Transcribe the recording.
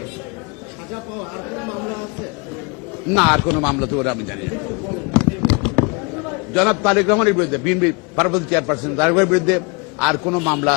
না, আর কোনো মামলা তো ওরা আমি জানি না। জনাব তারেক রহমানের বিরুদ্ধে, বিএনপি ভারপ্রাপ্ত চেয়ারপারসন তারেক রহমানের বিরুদ্ধে আর কোনো মামলা।